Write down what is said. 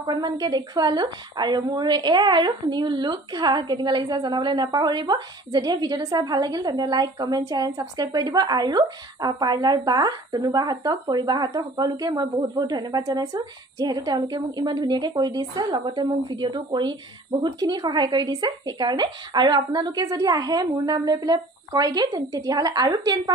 অকণমানকৈ দেখুৱালোঁ আৰু মোৰ এয়াই আৰু নিউ লুক। কেনেকুৱা লাগিছে জনাবলৈ নাপাহৰিব। যদিহে ভিডিঅ'টো চাই ভাল লাগিল, তেন্তে like, comment, share and subscribe কৰি দিব। আৰু পাৰ্লাৰ বা, তনুবাহঁতক, পৰিবাহঁতক সকলোকে মই বহুত বহুত ধন্যবাদ জনাইছোঁ, যিহেতু তেওঁলোকে মোক ইমান ধুনীয়াকৈ কৰি দিছে, লগতে মোক ভিডিঅ'টো কৰি বহুতখিনি সহায় কৰি দিছে সেইকাৰণে। আৰু আপোনালোকে যদি আহে, মোৰ নাম লৈ পেলাই কয়গৈ, তেতিয়াহ'লে আৰু 10।